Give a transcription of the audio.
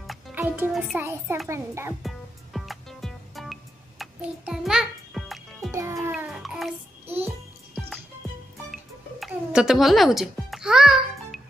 ଏଇଠି ମୁଁ ସାଇସା ପଣ୍ଡା। ଏଇଟା ନା, ଏଇଟା SE। ତତେ ଭଲ ଲାଗୁଛି? ହଁ।